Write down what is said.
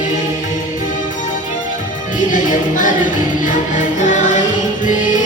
இதயம் அருகில் அமர்ந்தாயிற்றே.